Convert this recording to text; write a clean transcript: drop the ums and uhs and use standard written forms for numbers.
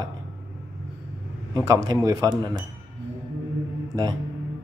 Nó cộng thêm 10 phân nữa này. Đây.